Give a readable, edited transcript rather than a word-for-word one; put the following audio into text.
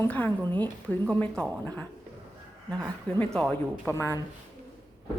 ข้างๆตรงนี้พื้นก็ไม่ต่อนะคะ พื้นไม่ต่ออยู่ประมาณ